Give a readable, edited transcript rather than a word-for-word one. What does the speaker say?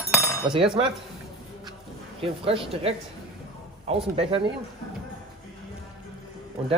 Was ihr jetzt macht, Creme Fraiche direkt aus dem Becher nehmen und dann